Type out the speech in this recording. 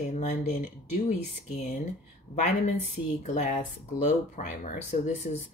In London Dewy Skin Vitamin C Glass Glow Primer. So this is